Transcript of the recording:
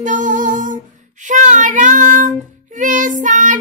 দো সা রা রে সা।